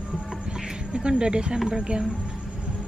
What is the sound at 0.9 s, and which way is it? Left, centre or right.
A woman's voice, right.